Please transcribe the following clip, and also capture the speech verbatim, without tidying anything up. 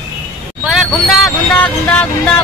बजार घुम्दा घुम्दा घुम्दा घुम्दा।